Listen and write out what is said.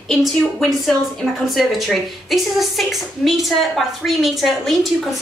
Into windowsills in my conservatory. This is a 6 metre by 3 metre lean-to.